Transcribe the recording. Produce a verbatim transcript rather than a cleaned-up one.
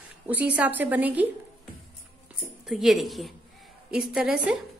उसी हिसाब से बनेगी। तो ये देखिए इस तरह से।